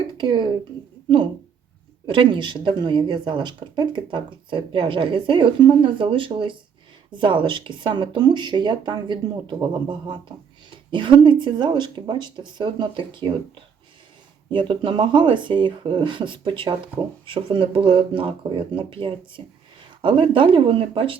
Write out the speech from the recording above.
Шкарпетки, ну, раніше, давно я в'язала шкарпетки, також це пряжа Alize. От у мене залишились залишки, саме тому, що я там відмотувала багато. І вони, ці залишки, бачите, все одно такі от. Я тут намагалася їх спочатку, щоб вони були однакові, от на п'ятці. Але далі вони, бачите,